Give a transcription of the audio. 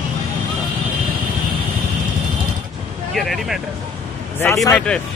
ये ready mattress है। Ready mattress.